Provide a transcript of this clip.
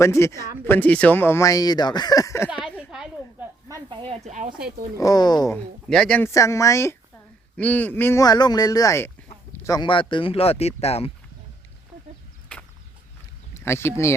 พิ่นสิสมเอาใหม่อยู่ดอก ได้ที่ขายลูกก็มั่นไปว่าจะเอาใส่ตัวนี้ โอ้ เดี๋ยวจังสั่งไหม มีงัวลงเรื่อยๆ ช่องบ่าวตึงรอติดตาม คลิปนี้